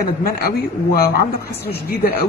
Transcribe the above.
ندمان قوي وعندك حسرة شديدة قوي.